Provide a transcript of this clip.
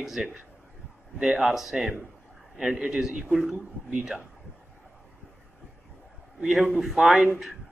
Exit, they are same and it is equal to beta. We have to find